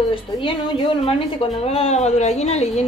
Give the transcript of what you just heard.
Todo esto lleno. Yo normalmente cuando veo la lavadora llena le lleno.